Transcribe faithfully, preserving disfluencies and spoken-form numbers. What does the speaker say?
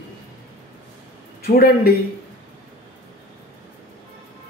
చూడండి.